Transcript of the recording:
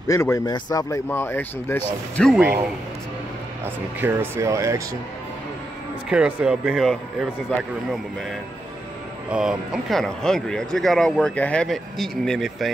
Anyway, man, Southlake Mall action. Let's do it. Got some carousel action. This carousel been here ever since I can remember, man. I'm kind of hungry. I just got off work. I haven't eaten anything.